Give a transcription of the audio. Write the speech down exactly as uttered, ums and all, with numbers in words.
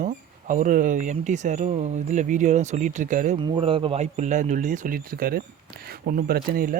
அவர் empty சாரும் இதில் வீடியோலாம் சொல்லிகிட்ருக்காரு, மூடுறதுக்கு வாய்ப்பு இல்லைன்னு சொல்லி சொல்லிகிட்ருக்காரு. ஒன்றும் பிரச்சனை இல்லை.